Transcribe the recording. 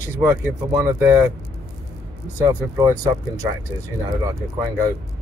She's working for one of their self-employed subcontractors, you know, like a Quango